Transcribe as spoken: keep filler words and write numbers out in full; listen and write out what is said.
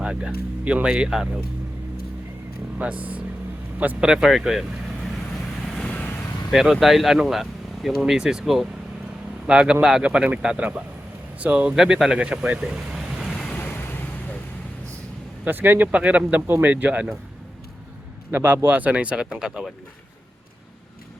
Maaga, yung may araw. Mas mas prefer ko yun. Pero dahil ano nga, yung misis ko, maagang maaga pa lang nagtatrabaho. So, gabi talaga siya pwede. Tapos ngayon yung pakiramdam ko medyo ano, nababawasan na yung sakit ng katawan ko.